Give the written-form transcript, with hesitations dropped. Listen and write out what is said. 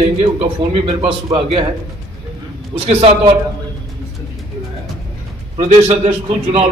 देंगे, उनका फोन भी मेरे पास सुबह आ गया है। उसके साथ और प्रदेश अध्यक्ष खुद चुनाव।